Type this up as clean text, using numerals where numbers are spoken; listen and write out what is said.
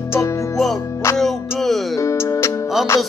Fuck you up real good. I'm the